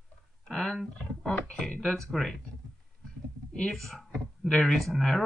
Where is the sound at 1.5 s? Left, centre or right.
Centre.